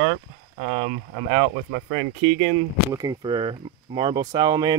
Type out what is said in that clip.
I'm out with my friend Keagan looking for marble salamanders.